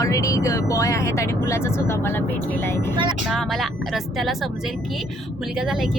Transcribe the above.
Already boy आहेत आणि मुलाचाच होता आम्हाला भेटलेला आहे. आता आम्हाला रस्त्याला समजेल की मुलगा झालाय की.